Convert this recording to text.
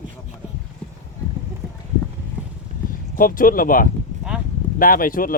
ครบชุดแล้วบ่ อะ ด่าไปชุดแล้ว